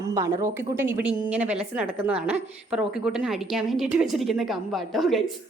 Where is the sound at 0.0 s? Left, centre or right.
Centre.